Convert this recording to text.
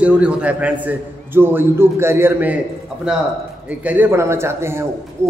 ज़रूरी होता है फ्रेंड्स, जो यूट्यूब करियर में अपना एक करियर बनाना चाहते हैं वो।